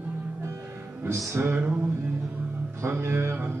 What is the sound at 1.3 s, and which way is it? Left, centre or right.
Music, right.